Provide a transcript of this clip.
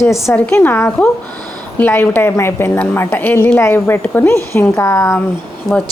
చేసేసరికి నాకు live time అయిపోయింది అనమాట. వెళ్ళి లైవ్ పెట్టుకుని ఇంకా.